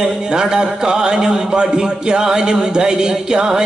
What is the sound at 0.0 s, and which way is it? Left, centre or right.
A man's voice, centre.